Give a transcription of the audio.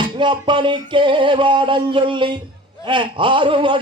அப்பனிக்கே வாடஞ்சொல்லி ஆறு.